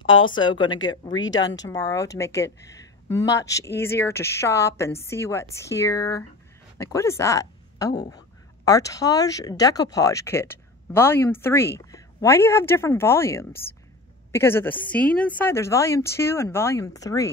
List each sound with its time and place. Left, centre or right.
0.0 s a woman's voice: centre